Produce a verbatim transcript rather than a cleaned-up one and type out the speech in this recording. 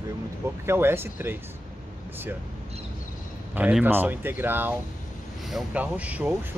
Veio muito pouco, que é o S três esse ano. Que é Animal. Tração integral. É um carro show, show.